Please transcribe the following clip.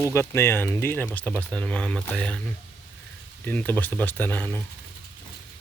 Ugat na yan, hindi na basta-basta na mamatayan. Hindi na ito basta-basta na ano.